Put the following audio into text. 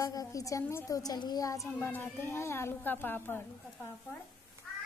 का किचन में। तो चलिए आज हम बनाते हैं आलू का पापड़।